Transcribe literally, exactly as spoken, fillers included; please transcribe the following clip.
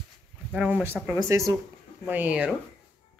Agora eu vou mostrar pra vocês o banheiro.